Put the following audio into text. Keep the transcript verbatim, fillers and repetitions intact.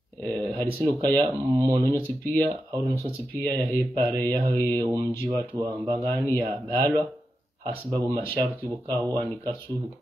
Eh, hadisino kaya mononyo pia au nosoti pia ya he pare ya he umji watu wa Mbangani ya balwa hasibabu masharti bukao ani katsu.